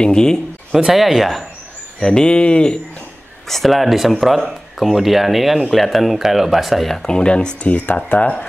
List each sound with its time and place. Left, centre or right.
0.0 s speech: centre
0.9 s speech: centre
2.0 s speech: centre
3.4 s speech: centre
7.1 s speech: centre